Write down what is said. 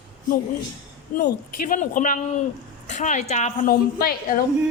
หนูคิดว่าหนูกำลังถ่ายจาพนมเตะแล้ว